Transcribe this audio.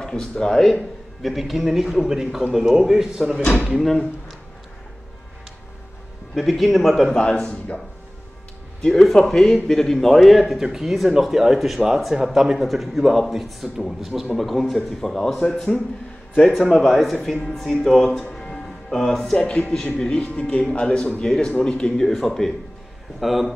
Plus 3. Wir beginnen nicht unbedingt chronologisch, sondern wir beginnen mal beim Wahlsieger. Die ÖVP, weder die neue, die türkise, noch die alte schwarze, hat damit natürlich überhaupt nichts zu tun. Das muss man mal grundsätzlich voraussetzen. Seltsamerweise finden Sie dort sehr kritische Berichte gegen alles und jedes, nur nicht gegen die ÖVP.